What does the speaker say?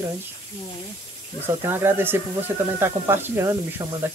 Grande. Eu só tenho a agradecer por você também estar compartilhando, me chamando aqui.